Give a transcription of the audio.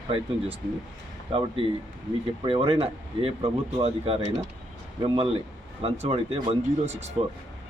ప్రయత్నం చేస్తుంది. కాబట్టి మీకు ఎప్పుడు ఎవరైనా ఏ ప్రభుత్వ అధికారైనా మిమ్మల్ని లంచం అడిగితే 1064.